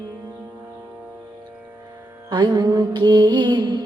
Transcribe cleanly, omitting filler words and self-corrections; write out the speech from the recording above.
ಅಂಕಿ.